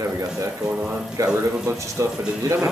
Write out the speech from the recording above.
We got that going on. Got rid of a bunch of stuff I didn't need. I'm gonna